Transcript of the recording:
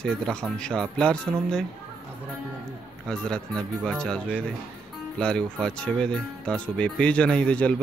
سید رحم شاه. پلار څه نوم دی؟ حضرت نبی. حضرت نبی باچا زوی دی. پلار یې وفات شوی دی. تاسو به یې پېژنئ د جلبۍ.